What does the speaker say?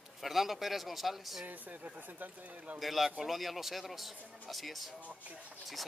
Fernando Pérez González. Es el representante de la colonia Los Cedros, así es. Okay. Sí.